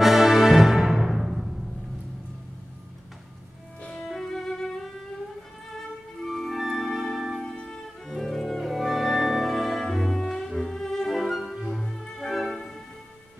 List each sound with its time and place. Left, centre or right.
0.0 s music: centre
4.1 s music: centre
6.2 s music: centre
6.6 s music: centre
6.9 s music: centre
7.2 s music: centre
7.4 s music: centre
11.8 s music: centre